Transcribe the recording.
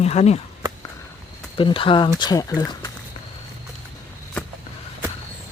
คะเนี่ย เป็นทางแฉะเลย